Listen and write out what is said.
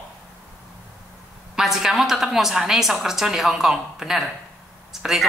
Majikanmu tetap ngusahane iso kerja di Hong Kong, bener? Seperti itu.